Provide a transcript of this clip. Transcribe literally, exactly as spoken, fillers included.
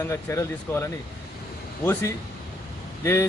చర్యలు తీసుకోవాలని ఓసీ.